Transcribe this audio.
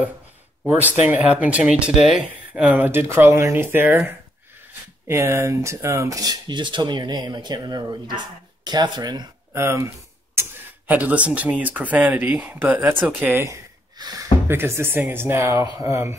Worst thing that happened to me today. I did crawl underneath there, and you just told me your name. I can't remember what you just... Catherine. Had to listen to me use profanity, but that's okay because this thing is now